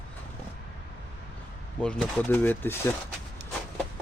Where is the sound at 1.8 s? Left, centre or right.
Centre.